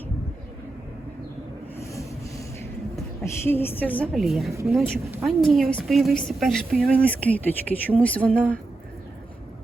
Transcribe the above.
А ще є азалія. А ні, ось появились квіточки. Чомусь вона.